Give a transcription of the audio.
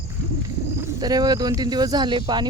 तर हे बघा, 2-3 दिवस झाले पाणी.